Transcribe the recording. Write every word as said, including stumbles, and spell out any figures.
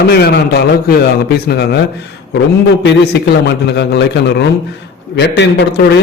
வேணான்ற அளவுக்கு அவங்க பேசினுக்காங்க. ரொம்ப பெரிய சிக்கலாக மாட்டினுக்காங்க லைக்கா நிறுவனம். வேட்டையன் படத்தோடைய.